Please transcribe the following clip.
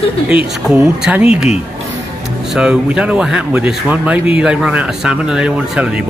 It's called Tanigi. So we don't know what happened with this one. Maybe they run out of salmon and they don't want to tell anybody.